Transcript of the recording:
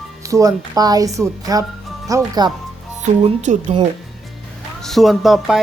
ส่วนปลายสุดครับเท่ากับ 0.6 ส่วนต่อไป